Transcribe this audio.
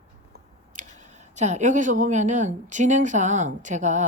자, 여기서 보면은 진행상 제가